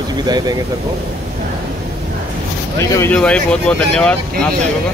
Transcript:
विदाई देंगे सर को। ठीक है विजय भाई, बहुत बहुत धन्यवाद आप सभी को।